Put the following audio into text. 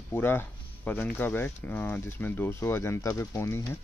पूरा पतंग का बैग जिसमें 200 अजंता पे पोनी है।